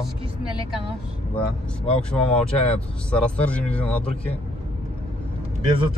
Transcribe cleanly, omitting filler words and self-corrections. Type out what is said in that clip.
Всички сме лека нощ. Да, малко ще има мълчанието. Ще се разсърдим един на друг. Без да.